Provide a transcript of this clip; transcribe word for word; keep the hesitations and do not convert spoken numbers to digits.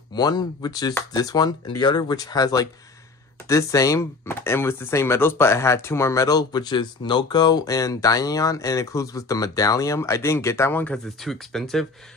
One, which is this one, and the other, which has like this same and with the same medals, but it had two more medals, which is Noko and Dynion, and includes with the medallion. I didn't get that one because it's too expensive.